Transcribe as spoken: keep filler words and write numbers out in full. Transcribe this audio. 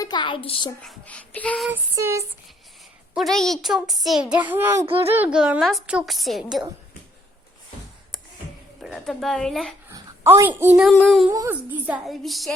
Kardeşim. Prenses. Burayı çok sevdi. Hemen görür görmez çok sevdi. Burada böyle. Ay, inanılmaz güzel bir şey.